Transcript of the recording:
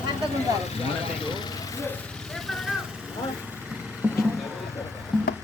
నూనె.